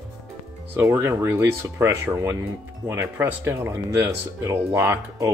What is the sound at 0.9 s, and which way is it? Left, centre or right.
Speech, right.